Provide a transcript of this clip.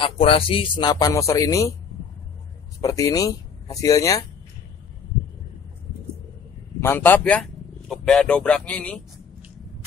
Akurasi senapan Mauser ini seperti ini hasilnya. Mantap ya untuk daya dobraknya ini.